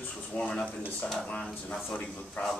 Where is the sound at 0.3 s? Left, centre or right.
Left.